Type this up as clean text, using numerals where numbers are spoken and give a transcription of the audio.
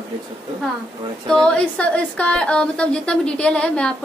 देख सकते हो। हाँ, तो इसका मतलब जितना भी डिटेल है मैं आपको।